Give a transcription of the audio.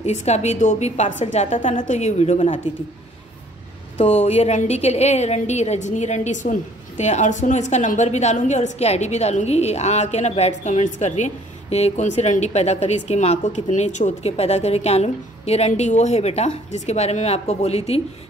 इसका भी दो भी पार्सल जाता था ना तो ये वीडियो बनाती थी। तो ये रंडी के लिए, रंडी रजनी रंडी सुन और सुनो, इसका नंबर भी डालूंगी और इसकी आईडी भी डालूंगी। ये आके ना बैड कमेंट्स कर रही है, ये कौन सी रंडी पैदा करी, इसकी माँ को कितने चोत के पैदा करे क्या मालूम। ये रंडी वो है बेटा जिसके बारे में मैं आपको बोली थी।